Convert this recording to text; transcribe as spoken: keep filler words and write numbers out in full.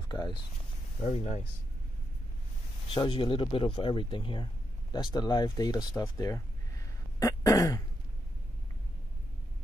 Guys. Very nice. Shows you a little bit of everything here. That's the live data stuff there.